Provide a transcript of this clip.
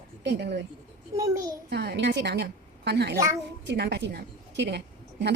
เก่งจังเลย ไม่มี ใช่มีนาฉีดน้ำยังควันหายเลย ยัง ฉีดน้ำไปฉีดน้ำฉีดยังไงทำ